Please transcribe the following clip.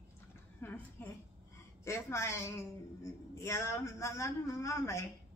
Just my yellow, not mermaid.